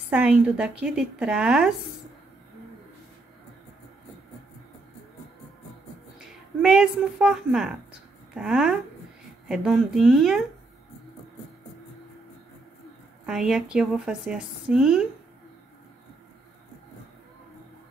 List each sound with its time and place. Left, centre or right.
0.1 s a woman's voice: centre
6.1 s a woman's voice: centre
13.2 s a woman's voice: centre